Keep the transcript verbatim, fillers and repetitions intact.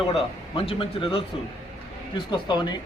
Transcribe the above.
కూడా మంచి మంచి రిజల్ట్స్ తీసుకొస్తామని.